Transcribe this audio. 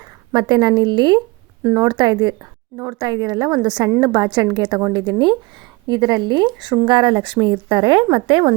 ಮತ್ತು ನಾನಿಲ್ಲಿ ನೋಡ್ತಾ ಇದ್ದೀರಲ್ಲ, ಒಂದು ಸಣ್ಣ ಬಾಚಣಿಗೆ ತಗೊಂಡಿದ್ದೀನಿ. ಇದರಲ್ಲಿ ಶೃಂಗಾರ ಲಕ್ಷ್ಮಿ ಇರ್ತಾರೆ. ಮತ್ತು ಒಂದು.